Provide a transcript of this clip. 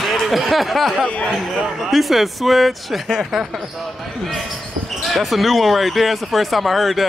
He said switch. That's a new one right there. That's the first time I heard that.